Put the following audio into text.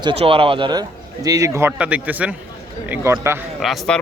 হচ্ছে চৌয়ারা বাজারের যে এই যে ঘরটা দেখতেছেন, এই ঘরটা রাস্তার।